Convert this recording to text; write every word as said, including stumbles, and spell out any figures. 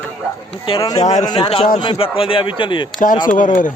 तेरा नहीं, मेरा नहीं, चार सौ में बटवा दिया अभी, चलिए. चार सौ बरोबर आहे.